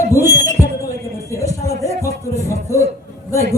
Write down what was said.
বুড়ি খেতে লেগে বসছে, ওই শালা দে খস্তরে খস্ত যাই।